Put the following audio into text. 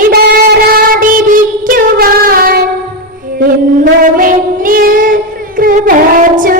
ഇടറാതിരിക്കുവാൻ എന്നുമെന്നിൽ കൃപ.